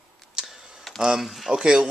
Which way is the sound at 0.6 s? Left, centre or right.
Centre.